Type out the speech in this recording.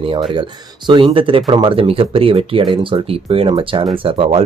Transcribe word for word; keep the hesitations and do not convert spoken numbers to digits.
அவர்கள். ஸோ இந்த திரைப்படம் மருந்து மிகப்பெரிய வெற்றி அடையும்னு சொல்லிட்டு இப்போவே நம்ம சேனல் சார்பாக வாழ்.